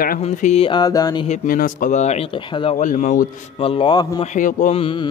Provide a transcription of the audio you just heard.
في آذانهم من الصواعق حذر الموت والله محيط.